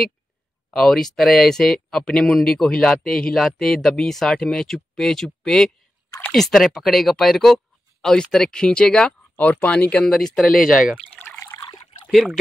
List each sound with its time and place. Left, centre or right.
0.7 s speech: centre
10.0 s speech: centre
11.5 s a sound: left
12.1 s speech: centre